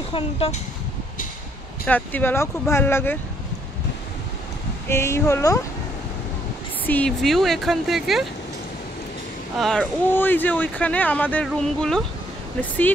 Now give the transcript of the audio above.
এখানটা রাত্রিবেলাও খুব ভালো লাগে। এই হলো সি ভিউ এখান থেকে, আর ওই যে ওইখানে আমাদের রুমগুলো, মানে সি।